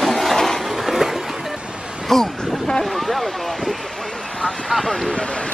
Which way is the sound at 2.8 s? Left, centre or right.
Centre.